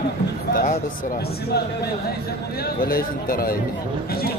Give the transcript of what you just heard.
تعادل الصراحة، ولا إيش انت رأيك؟